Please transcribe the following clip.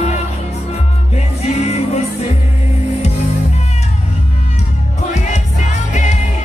Perdi você. Conhece alguém?